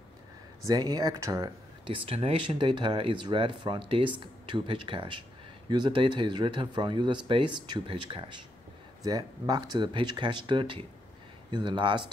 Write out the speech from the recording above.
Then in actor, destination data is read from disk to page cache. User data is written from user space to page cache. Then mark the page cache dirty. In the last,